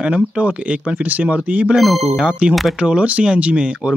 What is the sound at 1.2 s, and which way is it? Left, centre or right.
Speech, right.